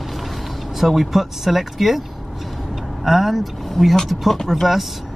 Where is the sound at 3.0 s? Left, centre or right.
Centre.